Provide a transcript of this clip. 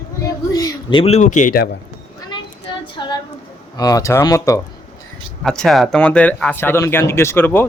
লেবু লেবু কি এটা আবার? ও, ছড়ার মতো। আচ্ছা, তোমাদের আজ সাধারণ জ্ঞান জিজ্ঞেস করবো।